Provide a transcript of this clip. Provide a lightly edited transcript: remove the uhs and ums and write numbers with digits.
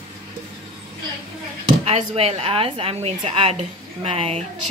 As well as I'm going to add my